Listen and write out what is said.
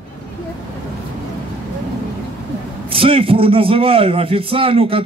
Цифру называю официальную.